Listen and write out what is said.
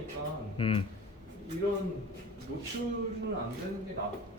이런 노출은 안 되는 게.